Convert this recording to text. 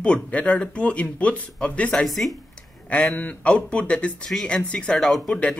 That are the two inputs of this IC, and output, that is 3 and 6 are the output that